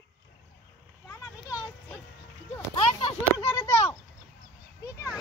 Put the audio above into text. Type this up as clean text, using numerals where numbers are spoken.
শুরু করে দাও।